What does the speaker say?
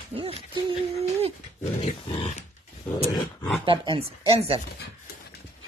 يا أختي. طب انزل انزل.